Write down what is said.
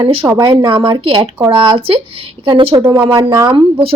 এখানে সবাইয়ের নাম আর কি অ্যাড করা আছে। এখানে ছোট মামার নাম,